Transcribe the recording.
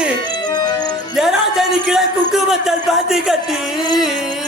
ஜராஜனிக்கிற குங்குமத்தால் பாத்தி கட்டி.